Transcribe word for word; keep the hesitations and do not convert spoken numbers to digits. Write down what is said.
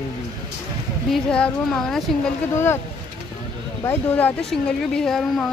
बीस हज़ार रुपये मांगना सिंगल के दो दांत। भाई दो दांत है सिंगल के बीस हज़ार रुपये मांगना।